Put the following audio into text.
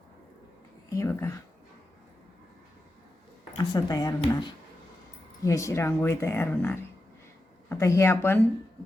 हे बघा, असं तयार होणार, ही अशी रांगोळी तयार होणार आहे. आता हे आपण.